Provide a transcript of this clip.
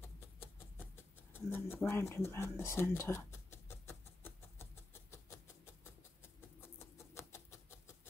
And then round and round the centre.